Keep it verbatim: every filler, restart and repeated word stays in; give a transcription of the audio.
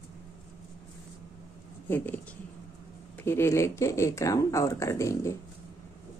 ये देखिए, फिर ये लेके एक राउंड और कर देंगे।